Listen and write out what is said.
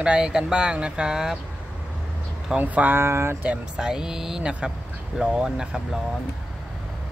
ไรกันบ้างนะครับ ท้องฟ้าแจ่มใสนะครับ ร้อนนะครับร้อน